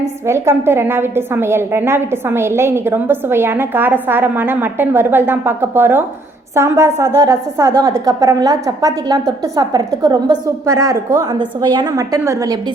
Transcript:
Friends, welcome to Rena வீட்டு சமையல். ரெனா வீட்டு சமையலில் இன்றைக்கி ரொம்ப சுவையான காரசாரமான மட்டன் வறுவல் தான் பார்க்க போகிறோம். சாம்பார் சாதம், ரச சாதம், அதுக்கப்புறம்லாம் சப்பாத்திக்கெலாம் தொட்டு சாப்பிட்றதுக்கு ரொம்ப சூப்பராக இருக்கும். அந்த சுவையான மட்டன் வறுவல் எப்படி